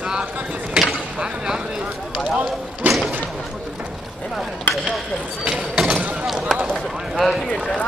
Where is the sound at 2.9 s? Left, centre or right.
Right.